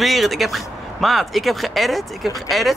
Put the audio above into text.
Zweer het, maat, ik heb geëdit, ik heb geëdit.